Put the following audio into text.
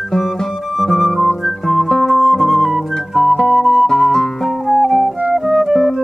(no speech)